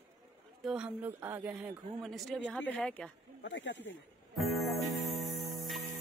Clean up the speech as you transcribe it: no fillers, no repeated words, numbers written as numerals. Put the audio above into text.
तो हम लोग आ गए हैं घूम मोनेस्ट्री। अब यहाँ पे है क्या पता है क्या चीज़ है?